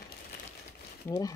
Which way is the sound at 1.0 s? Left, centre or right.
Centre.